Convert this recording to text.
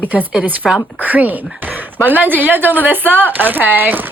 Because it is from Cream. 만난 지 1년 정도 됐어? Okay.